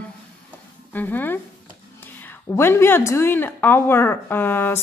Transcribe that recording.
When we are doing our